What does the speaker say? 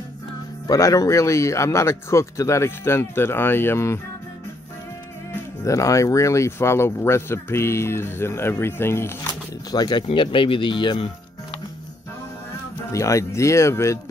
But I don't really, I'm not a cook to that extent that I really follow recipes and everything. It's like I can get maybe the idea of it.